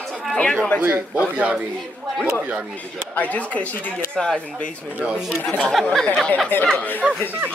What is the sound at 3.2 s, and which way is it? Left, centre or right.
Speech, left.